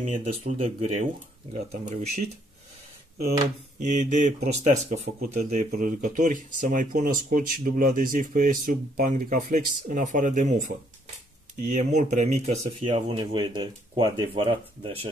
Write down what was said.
E destul de greu. Gata, am reușit. E idee prostească făcută de producători să mai pună scoci dublu adeziv pe sub Panrica Flex în afară de mufă. E mult prea mică să fie avut nevoie de cu adevărat de așa.